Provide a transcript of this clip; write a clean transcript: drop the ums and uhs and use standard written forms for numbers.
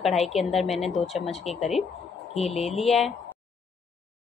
कढ़ाई के अंदर मैंने 2 चम्मच के करीब घी ले लिया है।